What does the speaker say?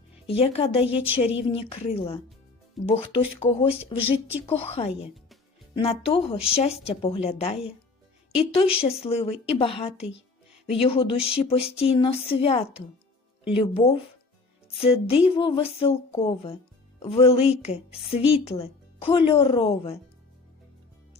яка дає чарівні крила, бо хтось когось в житті кохає, на того щастя поглядає, і той щасливий, і багатий, в його душі постійно свято. Любов – це диво веселкове, велике, світле, кольорове.